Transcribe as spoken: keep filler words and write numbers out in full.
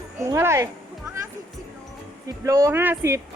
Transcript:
ถุงอะไร ถุงละห้าสิบสิบโล สิบโลห้าสิบ